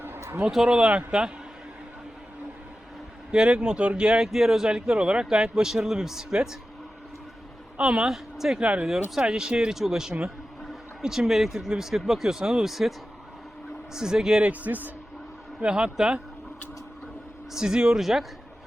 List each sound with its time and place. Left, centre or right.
0.0 s a sound: right
0.5 s speech: centre
3.3 s speech: centre
7.8 s speech: centre
8.6 s a man's voice: centre
13.9 s speech: centre
14.4 s a man's voice: right
15.6 s speech: centre
17.5 s speech: centre